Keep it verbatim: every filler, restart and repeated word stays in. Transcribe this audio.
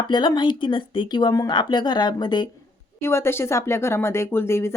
आपल्याला माहिती नसते किंवा मग आपल्या घरामध्ये किंवा तसेच आपल्या घरामध्ये कुलदेवीचा.